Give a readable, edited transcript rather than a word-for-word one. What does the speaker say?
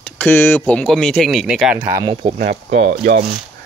คือผมก็มีเทคนิคในการถามของผมนะครับ ก็ยอม